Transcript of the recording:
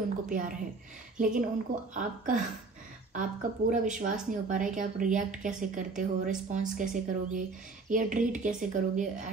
उनको प्यार है, लेकिन उनको आपका पूरा विश्वास नहीं हो पा रहा है कि आप रिएक्ट कैसे करते हो, रिस्पॉन्स कैसे करोगे या ट्रीट कैसे करोगे।